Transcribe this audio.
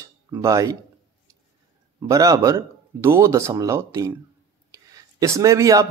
By बराबर 2.3। इसमें भी आप